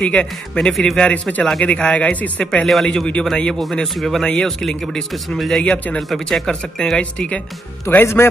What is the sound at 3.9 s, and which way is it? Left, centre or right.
Speech, centre.